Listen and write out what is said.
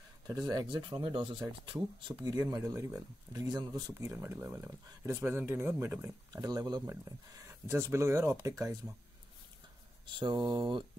That is exit from your dorsal side through superior medullary velum, region of the superior medullary velum. It is present in your midbrain, at the level of midbrain, just below your optic chiasma. So